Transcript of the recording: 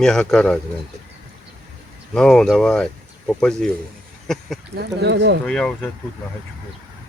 Мега карась, гляньте. Ну, давай, попозируй. Да. То я вже тут на гачку.